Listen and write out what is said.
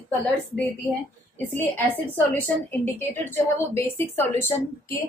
Colours देती है, इसलिए acid solution indicator जो है वो बेसिक सॉल्यूशन के।